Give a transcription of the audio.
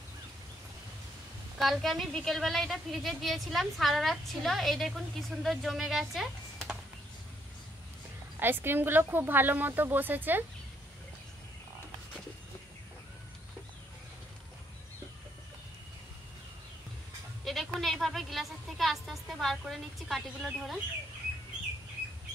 কালকে আমি বিকেলবেলা এটা ফ্রিজে দিয়েছিলাম, সারা রাত ছিল। এই দেখুন কি সুন্দর জমে গেছে। আইসক্রিমগুলো খুব ভালো মতো বসেছে। এ দেখুন, এইভাবে গ্লাসের থেকে আস্তে আস্তে বার করে নিচ্ছি কাঠিগুলো ধরে।